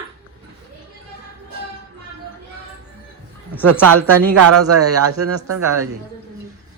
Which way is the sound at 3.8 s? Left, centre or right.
Right.